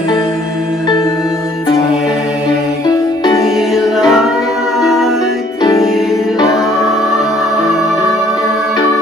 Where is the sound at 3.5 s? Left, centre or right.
Centre.